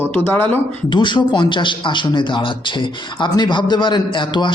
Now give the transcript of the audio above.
কত দাঁড়ালো? 250 আসনে দাঁড়াচ্ছে। আপনি ভাবতে পারেন এত।